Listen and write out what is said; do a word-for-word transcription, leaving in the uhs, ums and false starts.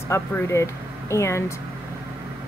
Uprooted, and